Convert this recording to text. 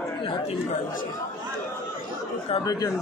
ये हतीम का है। तो काबे के।